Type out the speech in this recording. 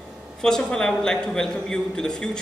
First of all, I would like to welcome you to the future.